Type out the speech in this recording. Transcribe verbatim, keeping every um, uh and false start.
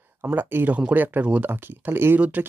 আমরা এই রকম করে একটা রোধ আঁকি, তাহলে এই রোধটা।